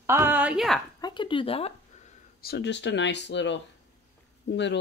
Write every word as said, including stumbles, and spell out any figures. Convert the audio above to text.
Uh, yeah, I could do that. So just a nice little, little.